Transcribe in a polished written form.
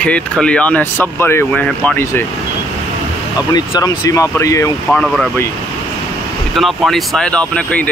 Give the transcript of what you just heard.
खेत खलियान है, सब भरे हुए हैं पानी से। अपनी चरम सीमा पर ये उफान पर है भाई। इतना पानी शायद आपने कहीं।